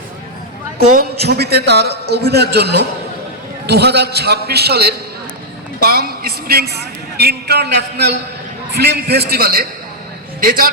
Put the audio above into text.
কোন ছবিতে তার অভিনয়ের জন্য 2026 সালের পাম springs international film ফেস্টিভ্যালে ডেজার্ট